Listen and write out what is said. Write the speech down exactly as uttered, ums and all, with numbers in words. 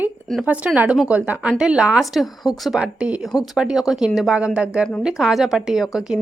First నడుము కొలత అంటే లాస్ట్ హుక్స్ పట్టి హుక్స్ పట్టి యొక్క కింది భాగం దగ్గర నుండి కాజా పట్టి యొక్క కింది.